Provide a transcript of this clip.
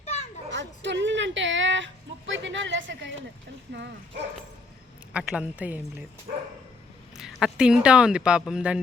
అది తున్నంటే 30 దినాలు లేసే కాయలు తెలుసునా? అట్లంతా ఏం లేదు, అది తింటా ఉంది పాపం దాన్ని.